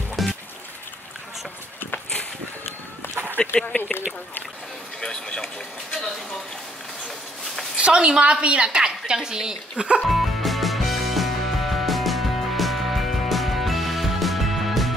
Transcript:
好爽。有没有什么想说的？爽你妈逼啦！干，江心怡。